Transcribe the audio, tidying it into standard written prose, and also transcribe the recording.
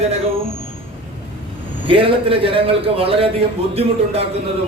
ജനകവും കേരളത്തിലെ ജനങ്ങൾക്ക് വളരെയധികം ബുദ്ധിമുട്ടുണ്ടാക്കുന്നതും.